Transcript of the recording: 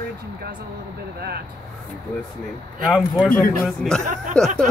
Fridge and guzzle a little bit of that. You're glistening. I'm glistening.